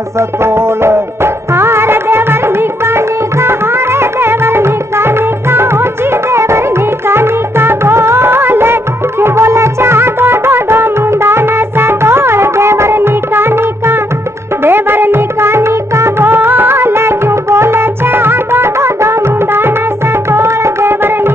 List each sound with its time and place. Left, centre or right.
0.4 s music: right
20.2 s tabla: right